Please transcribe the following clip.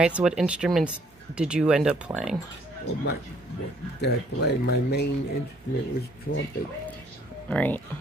All right, so what instruments did you end up playing? Well, what did I play? My main instrument was trumpet. All right.